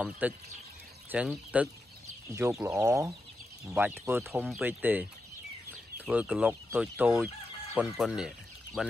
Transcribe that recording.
ទឹកអញ្ចឹងទឹកយកល្អមិនបាច់ធ្វើធំពេកទេធ្វើក្លុកតូចតូចប៉ុនប៉ុននេះបើ។